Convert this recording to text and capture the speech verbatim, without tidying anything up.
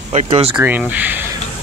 Light goes green.